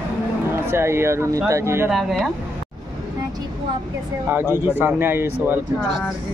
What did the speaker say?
यहाँ से आइए अरुणिता जी। आ गया। मैं ठीक हूँ, आप कैसे हो? आरजू जी सामने आइए, सवाल पूछिए।